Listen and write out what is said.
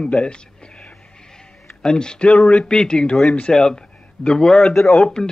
This, and still repeating to himself the word that opened